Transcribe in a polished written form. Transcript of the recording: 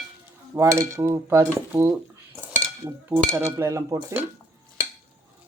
வாழைப்பூ, பருப்பு, உப்பு, கருவேப்பிலை எல்லாம் போட்டு.